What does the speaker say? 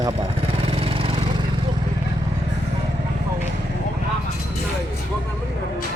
ครับ